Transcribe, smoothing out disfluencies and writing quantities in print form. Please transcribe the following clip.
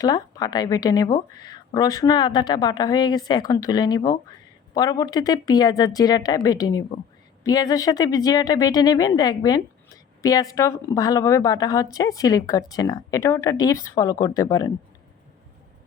পাটায় বেটে নেব। রসুন আর আদাটা বাটা হয়ে গেছে, এখন তুলে নিব। পরবর্তীতে পেঁয়াজ আর জিরাটা বেটে নেব। পেঁয়াজের সাথে জিরাটা বেটে নেবেন, দেখবেন পেঁয়াজটাও ভালোভাবে বাটা হচ্ছে, স্লিপ কাটছে না। এটাও একটা টিপস ফলো করতে পারেন।